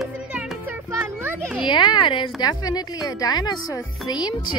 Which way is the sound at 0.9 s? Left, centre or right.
Right.